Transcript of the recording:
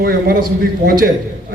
હોય અમારા સુધી પહોંચે.